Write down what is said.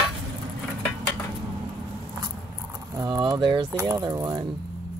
Oh, there's the other one.